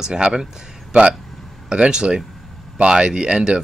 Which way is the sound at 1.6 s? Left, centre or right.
Right.